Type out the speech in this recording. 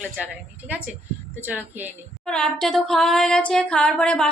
জায়গায়নি, ঠিক আছে? তো চলো খেয়ে নিই। রাতটা তো খাওয়া হয়ে গেছে, খাওয়ার পরে।